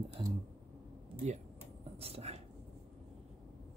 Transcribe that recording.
And yeah, that's the.